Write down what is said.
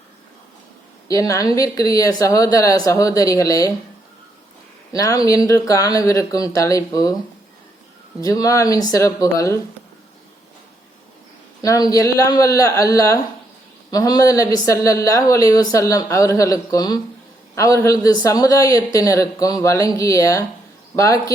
என் அன்பிற்குரிய சகோதர சகோதரிகளே, நாம் இன்று காணவிருக்கும் தலைப்பு ஜும்ஆவின் சிறப்புகள். நாம் எல்லாம் வல்ல அல்லாஹ் முகமது நபி ஸல்லல்லாஹு அலைஹி வஸல்லம் அவர்களுக்கும் அவர்களது சமுதாயத்தினருக்கும் வழங்கிய பாக்கிய.